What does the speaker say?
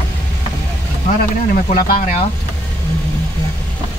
Ara gina may pula pang re oh.